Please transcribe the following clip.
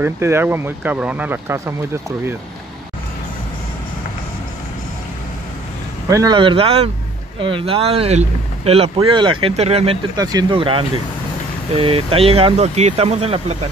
Corriente de agua muy cabrona, la casa muy destruida. Bueno, la verdad, el apoyo de la gente realmente está siendo grande. Está llegando aquí, estamos en la Platanilla.